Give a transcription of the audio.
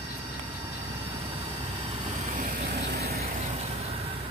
(no speech)